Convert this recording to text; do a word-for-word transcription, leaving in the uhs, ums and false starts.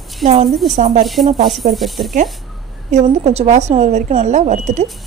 நான் வந்து இந்த சாம்பாருக்கு நான் பாசிப்பருப்பு எடுத்திருக்கேன். இதை வந்து கொஞ்சம் வாசனை வர வரைக்கும் நல்லா வறுத்துட்டு.